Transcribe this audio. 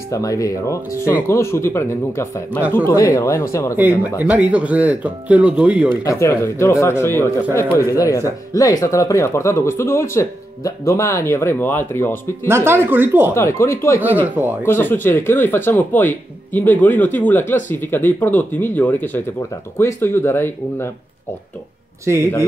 Ma è vero, si sono conosciuti prendendo un caffè, ma è tutto vero, non stiamo raccontando. E il marito cosa gli ha detto? Te lo do io il caffè. Te lo faccio io il caffè. E poi lei è stata la prima a portato questo dolce. Domani avremo altri ospiti. Natale con i tuoi. Natale con i tuoi, quindi cosa succede? Che noi facciamo poi in Begolino TV la classifica dei prodotti migliori che ci avete portato. Questo io darei un 8. Sì,